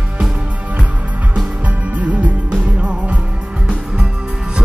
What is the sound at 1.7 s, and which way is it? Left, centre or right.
Music, right.